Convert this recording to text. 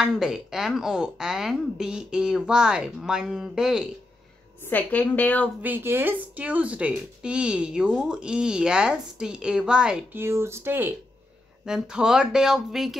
Monday, Monday, Monday. Second day of week is Tuesday, Tuesday, Tuesday. Then third day of week